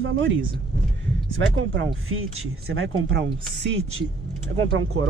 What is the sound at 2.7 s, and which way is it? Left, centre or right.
Speech, right.